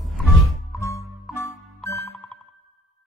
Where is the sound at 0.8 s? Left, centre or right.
Centre.